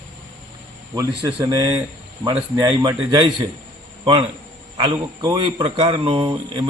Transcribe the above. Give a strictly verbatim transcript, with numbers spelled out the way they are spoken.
Police સ્ટેશને માણસ ન્યાય માટે જાય છે, પણ આ લોકો કોઈ પ્રકારનો એમ.